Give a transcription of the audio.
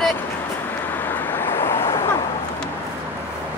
Come on.